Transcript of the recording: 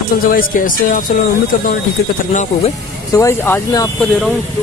तो गाइस कैसे हैं आप सब लोग, उम्मीद करता हूँ ठीक है, खतरनाक हो गए। तो गाइस आज मैं आपको दे रहा हूँ।